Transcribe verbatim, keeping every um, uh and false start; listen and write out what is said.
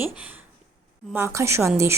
মাখা Sandesh.